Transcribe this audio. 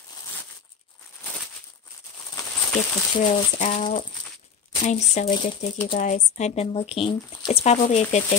Get the drills out. I'm so addicted, you guys. I've been looking. It's probably a good thing.